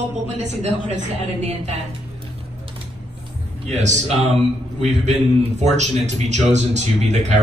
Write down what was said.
Pupunta si Doc Rod sa Araneta. Yes, we've been fortunate to be chosen to be the